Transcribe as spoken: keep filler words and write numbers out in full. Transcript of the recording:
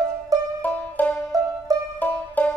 (no speech)